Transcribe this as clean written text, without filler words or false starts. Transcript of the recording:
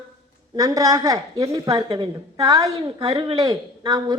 நன்றாக எண்ணி பார்க்க வேண்டும். தாயின் கருவிலே நாம்.